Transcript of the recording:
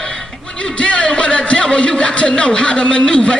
When you're dealing with a devil, you got to know how to maneuver.